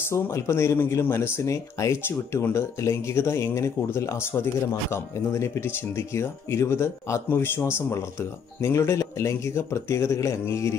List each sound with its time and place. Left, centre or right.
0.1 s speech: left